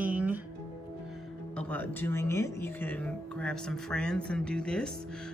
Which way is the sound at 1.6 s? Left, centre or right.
Centre.